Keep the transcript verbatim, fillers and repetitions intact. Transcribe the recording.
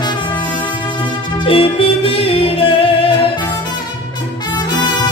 Y viviré.